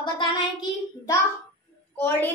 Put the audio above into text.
बताना है कि the coordinate.